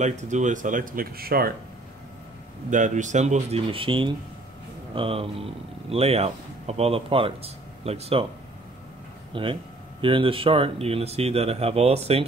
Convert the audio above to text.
I like to do is I like to make a chart that resembles the machine layout of all the products, like so. Okay, here in the chart you're going to see that I have all the same